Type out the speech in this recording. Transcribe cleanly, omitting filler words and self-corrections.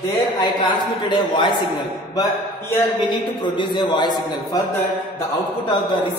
There I transmitted a voice signal, but here we need to produce a voice signal. Further, the output of the